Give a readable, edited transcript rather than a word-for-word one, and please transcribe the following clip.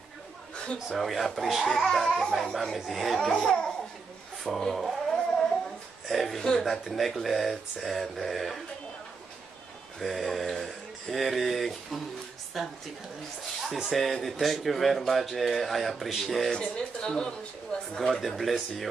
So we appreciate that. My mom is happy for having that necklace and the earring. Asante kabisa. She said, "Thank you very much. I appreciate. God bless you."